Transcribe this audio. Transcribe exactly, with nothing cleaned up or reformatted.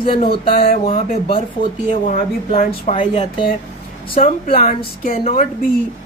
होता है, वहाँ पे बर्फ होती है, वहाँ भी प्लांट्स पाए जाते हैं। Some plants can not be.